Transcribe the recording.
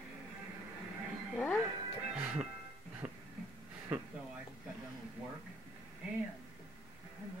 Huh? So I just got done with work, and I'm